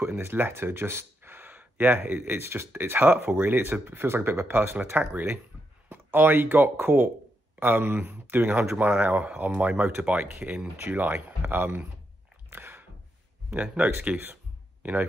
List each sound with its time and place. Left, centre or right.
0.0 s speech: right
12.4 s chewing: right
13.5 s speech: right
14.1 s a sound: right